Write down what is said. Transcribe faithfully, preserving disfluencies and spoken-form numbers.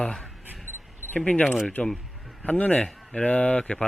캠핑장을 좀 한눈에 이렇게.